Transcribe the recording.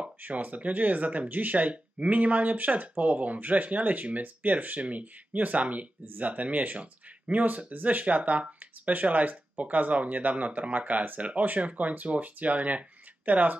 Się ostatnio dzieje, zatem dzisiaj, minimalnie przed połową września, lecimy z pierwszymi newsami za ten miesiąc. News ze świata. Specialized pokazał niedawno Tarmaka SL8 w końcu oficjalnie. Teraz